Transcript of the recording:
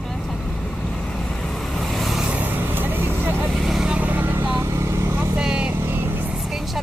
Ano, picture ako na maganda. Kasi i-screenshot.